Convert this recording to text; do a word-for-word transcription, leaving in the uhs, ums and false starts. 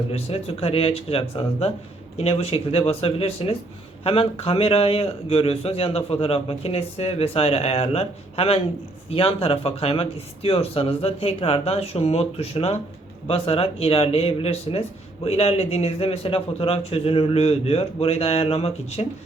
Yapabilirsiniz. Yukarıya çıkacaksanız da yine bu şekilde basabilirsiniz. Hemen kamerayı görüyorsunuz. Yanında fotoğraf makinesi vesaire ayarlar. Hemen yan tarafa kaymak istiyorsanız da tekrardan şu mod tuşuna basarak ilerleyebilirsiniz. Bu ilerlediğinizde mesela fotoğraf çözünürlüğü diyor. Burayı da ayarlamak için.